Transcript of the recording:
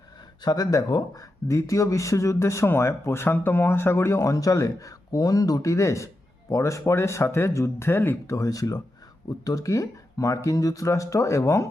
সাথে দেখো, দ্বিতীয় বিশ্বযুদ্ধের সময় প্রশান্ত মহাসাগরীয় অঞ্চলে কোন দুটি দেশ পরস্পরের সাথে যুদ্ধে লিপ্ত হয়েছিল? উত্তর কি? মার্কিন যুক্তরাষ্ট্র এবং